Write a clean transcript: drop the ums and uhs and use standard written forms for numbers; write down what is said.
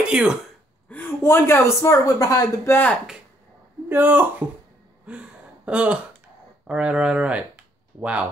You! One guy was smart, went behind the back. No. Oh. All right, all right, all right. Wow.